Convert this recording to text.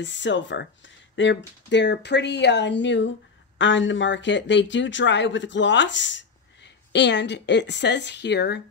Silver. They're pretty new on the market. They do dry with gloss, and it says here